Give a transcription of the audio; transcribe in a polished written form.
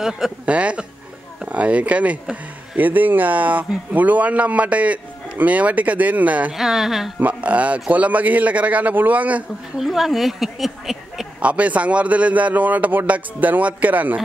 ඈ? ඒකනේ. ඉතින් පුළුවන් නම් මට මේවා ටික දෙන්න. කොළඹ ගිහිල්ලා කරගන්න පුළුවන්? පුළුවන්. අපේ සංවර්ධන නිලධාරි නෝනට පොඩ්ඩක් දැනුවත් කරන්න.